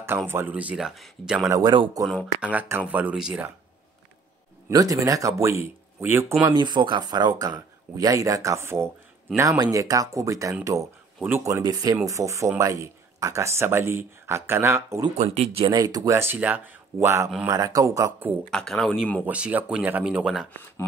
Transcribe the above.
Kan valorisera jamana wɛrɛw kɔnɔ, an ka kan valorisera. N'o tɛmɛna ka bɔ yen, u ye kuma min fɔ ka fara o kan, u y'a yira k'a fɔ n'a ma ɲɛ k'a ko bɛ tan tɔ, olu kɔni bɛ fɛn min fɔ Fɔnba ye, a ka sabali, a kana, olu kɔni tɛ jɛn n'a ye cogoya si la. Wa marakaw ka ko, a kana o ni mɔgɔ si ka ko ɲagami ɲɔgɔn na.